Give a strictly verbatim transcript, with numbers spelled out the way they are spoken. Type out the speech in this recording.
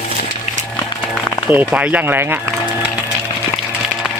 โอ้ไฟอย่างแรงอะ